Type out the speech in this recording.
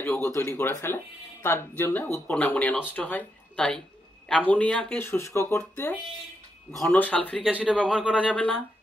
যৌগ তৈরি করে ফেলে, তার জন্য উৎপন্ন অ্যামোনিয়া নষ্ট হয়। তাই অ্যামোনিয়াকে শুষ্ক করতে ঘন সালফিউরিক অ্যাসিডও ব্যবহার করা যাবে না।